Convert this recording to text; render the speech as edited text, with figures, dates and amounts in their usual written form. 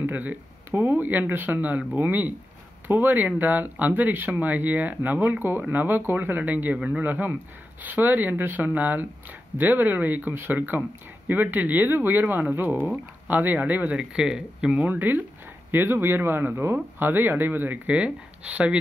பூ என்று சொன்னால் பூமி, புவர் என்றால் அந்தரிக்ஷமாகிய நவகோள்கள் அடங்கிய விண்ணுலகம், ஸ்வர் என்று சொன்னால் தேவர்கள் வகிக்கும் சொர்க்கம். இவற்றில் எது உயர்வானதோ அதை அடைவதற்கு, இம்மூன்றில் எது உயர்வானதோ அதை அடைவதற்கு.